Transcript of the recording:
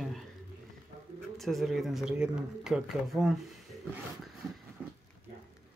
C0101 KKW.